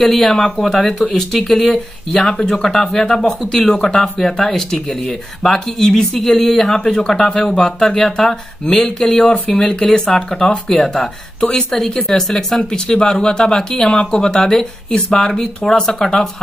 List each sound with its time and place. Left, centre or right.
0.0 s speech: centre